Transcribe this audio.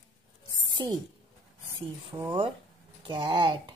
C. C for cat.